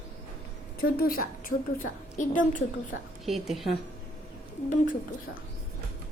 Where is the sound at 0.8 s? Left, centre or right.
Left.